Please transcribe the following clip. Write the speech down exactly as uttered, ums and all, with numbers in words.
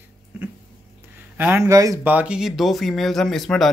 And guys बाकी की दो फीमेल्स हम इसमें डालें।